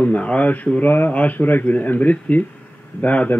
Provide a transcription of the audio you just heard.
Aşura, Aşura günü emretti. Ba'de.